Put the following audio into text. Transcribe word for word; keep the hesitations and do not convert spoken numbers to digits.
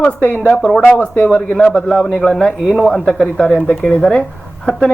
ಅವಸ್ಥೆಯಿಂದ ಪ್ರೌಢಾವಸ್ಥೆಯವರೆಗಿನ ಬದಲಾವಣೆಗಳನ್ನು ಏನು ಅಂತ ಕರೀತಾರೆ ಅಂತ ಕೇಳಿದರೆ ಹತ್ತನೇ.